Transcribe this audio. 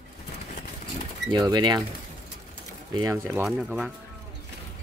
Nhờ bên em sẽ bón cho các bác.